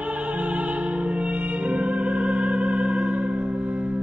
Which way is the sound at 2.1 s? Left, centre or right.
Right.